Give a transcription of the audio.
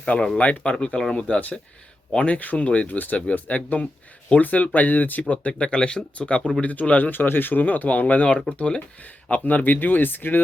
Colour light purple কালারের মধ্যে আছে। অনেক সুন্দর এই ড্রেসটা ভিউয়ার্স, একদম হোলসেল প্রাইসে দিচ্ছি প্রত্যেকটা কালেকশন। সো কাপড় বিডিতে চলে আসবেন সরাসরি শোরুমে, অথবা অনলাইনে অর্ডার করতে হলে আপনার ভিডিও স্ক্রিনে।